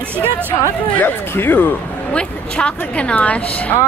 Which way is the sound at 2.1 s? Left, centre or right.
Left.